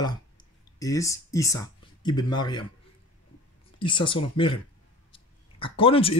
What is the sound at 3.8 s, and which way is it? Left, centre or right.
Speech, centre.